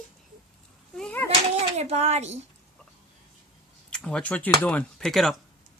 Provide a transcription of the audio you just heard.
Let me have your body. Watch what you're doing. Pick it up.